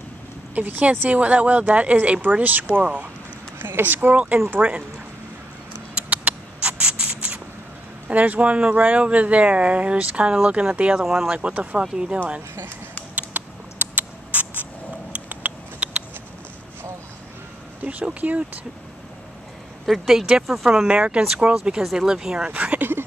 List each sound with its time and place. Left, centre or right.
0.6 s speech: right
3.5 s a sound: right
3.8 s speech: right
5.9 s a sound: right
6.8 s rodents: centre
8.1 s speech: right
11.0 s speech: centre
11.3 s speech: right
11.8 s speech: centre
13.1 s a sound: right
17.8 s speech: right
19.9 s speech: centre
22.5 s a sound: right